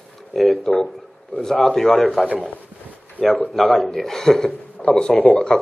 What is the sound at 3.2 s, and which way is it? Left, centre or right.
Speech, right.